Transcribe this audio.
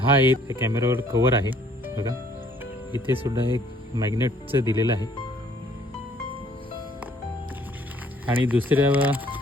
हा एक कॅमेऱ्यावर कवर आहे बघा, इथे सुद्धा एक मॅग्नेटचं दिलेलं आहे. आणि दुसऱ्या.